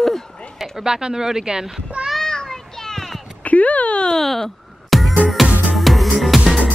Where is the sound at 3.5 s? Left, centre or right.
Left.